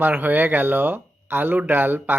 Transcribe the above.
আমার হয়ে গেল আলু ডাল।